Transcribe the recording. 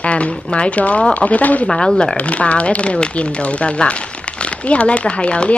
買咗，我記得好似買咗兩包，一陣你會見到噶啦。之後咧就係有呢。